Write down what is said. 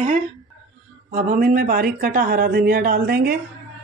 हैं। अब हम इनमें बारीक कटा हरा धनिया डाल देंगे।